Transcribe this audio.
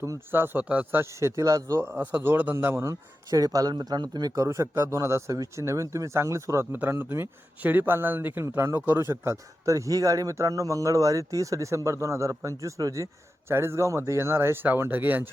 तुमचा स्वतःचा शेतीला जो असा जोडधंदा म्हणून शेळीपालन मित्रांनो तुम्ही करू शकता. 2026ची नवीन तुम्ही चांगली सुरुवात मित्रांनो तुम्ही शेळीपालनाला देखील मित्रांनो करू शकतात. तर ही गाडी मित्रांनो मंगळवारी 30 डिसेंबर 2025 रोजी चाळीसगावमध्ये येणार आहे श्रावण ढगे यांच्या.